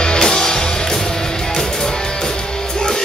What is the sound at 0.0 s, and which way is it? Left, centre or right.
Music, left.